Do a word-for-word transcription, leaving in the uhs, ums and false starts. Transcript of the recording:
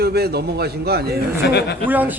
에 넘어가신 거 아니에요? 그래서 고양시.